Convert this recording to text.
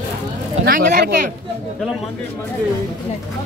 நான் இங்கே தான் இருக்கேன்.